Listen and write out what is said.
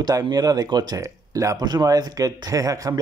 Puta mierda de coche. La próxima vez que te ha cambiado.